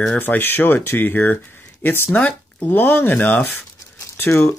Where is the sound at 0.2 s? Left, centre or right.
Left.